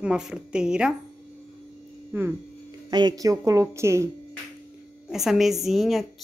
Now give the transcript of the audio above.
Uma fruteira. Aí aqui eu coloquei essa mesinha.